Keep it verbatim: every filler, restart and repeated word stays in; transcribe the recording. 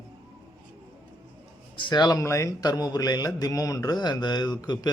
Salem line, Dharmapuri லைனில் திம்மம் என்று அந்த இதுக்கு பேர்.